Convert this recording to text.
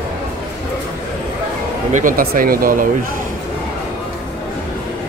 Vamos ver quanto tá saindo o dólar hoje.